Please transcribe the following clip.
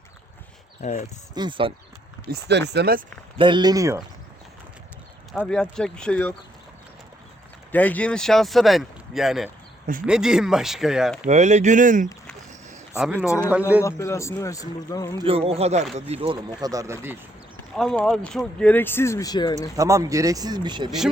Evet. İnsan ister istemez delleniyor. Abi yapacak bir şey yok. Geleceğimiz şansa ben yani. Ne diyeyim başka ya? Böyle günün. Abi normalde Allah belasını versin buradan onu diyorum. yok, o kadar da değil oğlum, o kadar da değil. Ama abi çok gereksiz bir şey yani. Tamam, gereksiz bir şey. Benim